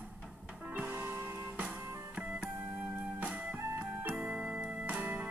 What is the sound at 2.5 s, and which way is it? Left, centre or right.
Music, right.